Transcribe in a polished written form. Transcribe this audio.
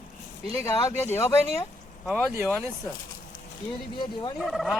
પેલી ગાવા બે દેવાભાઈ ની હે? હવે દેવાની જ છે. પેલી બે દેવાની હે ને? હા.